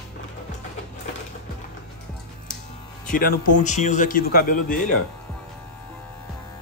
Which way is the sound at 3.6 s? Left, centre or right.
Centre.